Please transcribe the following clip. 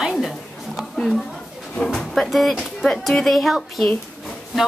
But do they help you? No.